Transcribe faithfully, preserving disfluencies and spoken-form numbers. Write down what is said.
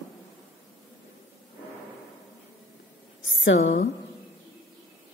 स।